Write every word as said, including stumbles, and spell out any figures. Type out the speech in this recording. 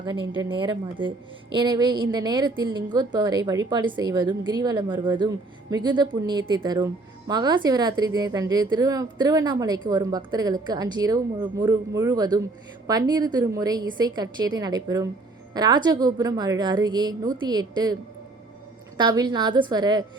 நின்ற நேரம் அது. எனவே இந்த நேரத்தில் லிங்கோத்பவரை வழிபாடு செய்வதும் கிரிவலம் வருவதும் மிகுந்த புண்ணியத்தை தரும். மகா சிவராத்திரி தினத்தன்று திருவ திருவண்ணாமலைக்கு வரும் பக்தர்களுக்கு அன்று இரவு முழு முழுவதும் பன்னிரு திருமுறை இசை கச்சேரி நடைபெறும். ராஜகோபுரம் அருகே நூற்றி எட்டு தவில் நாதஸ்வர.